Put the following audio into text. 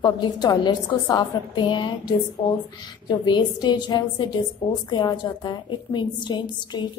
Public toilets को साफ रखते हैं, डिस्पोज जो वेस्टेज है उसे डिस्पोज किया जाता है। It maintain street.